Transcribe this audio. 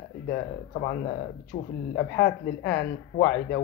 إذا طبعا بتشوف الأبحاث للآن واعدة.